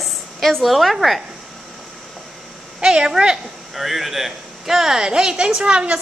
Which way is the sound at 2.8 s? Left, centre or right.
Right.